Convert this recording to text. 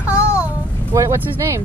What's his name?